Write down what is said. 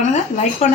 பண்ணுங்கள், லைக் பண்ணுங்கள்.